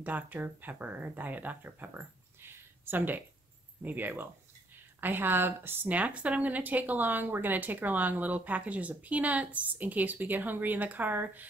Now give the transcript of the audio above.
Dr. Pepper, or Diet Dr. Pepper. Someday, maybe I will. I have snacks that I'm going to take along. We're going to take along little packages of peanuts in case we get hungry in the car.